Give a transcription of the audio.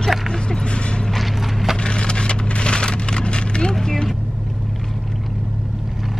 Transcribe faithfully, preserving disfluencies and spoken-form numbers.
Sure, thank you.